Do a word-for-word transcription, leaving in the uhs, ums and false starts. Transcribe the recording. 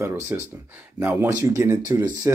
Federal system. Now, once you get into the system,